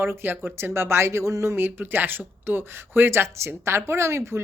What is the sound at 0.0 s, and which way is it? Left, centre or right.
Speech, right.